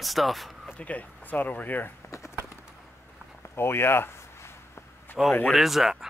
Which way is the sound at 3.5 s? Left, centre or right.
Left.